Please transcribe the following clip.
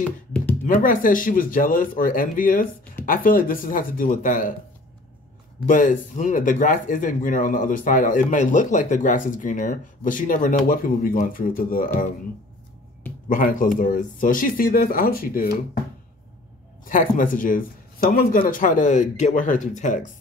Remember I said she was jealous or envious? I feel like this has to do with that. But Selena, the grass isn't greener on the other side. It might look like the grass is greener, but you never know what people be going through the behind closed doors. So if she see this, I hope she do. Text messages. Someone's gonna try to get with her through text.